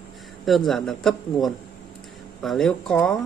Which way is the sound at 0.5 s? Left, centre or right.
Centre.